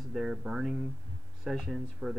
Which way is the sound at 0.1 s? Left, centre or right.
Centre.